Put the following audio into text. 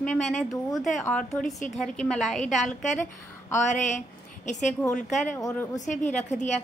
इसमें मैंने दूध और थोड़ी सी घर की मलाई डालकर और इसे घोलकर और उसे भी रख दिया।